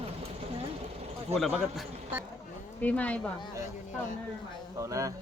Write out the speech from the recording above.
พูดแล้วมันก็ ปีใหม่บ่ เข้าหน้า ต่อหน้า